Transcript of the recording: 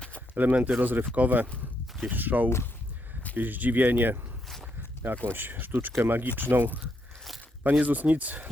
Elementy rozrywkowe, jakieś show, jakieś zdziwienie, jakąś sztuczkę magiczną. Pan Jezus nic